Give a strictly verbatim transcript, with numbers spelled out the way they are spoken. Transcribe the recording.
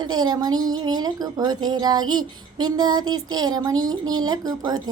రమణి వేలకు పోతే రాగి బింద తీసుకే రమణి నీళ్ళకు పోతే.